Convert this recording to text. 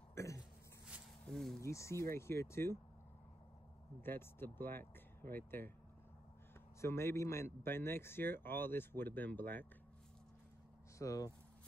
And you see right here too, that's the black right there. So maybe by next year, all this would have been black. So.